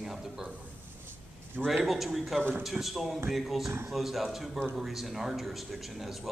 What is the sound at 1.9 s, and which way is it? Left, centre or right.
Speech, centre.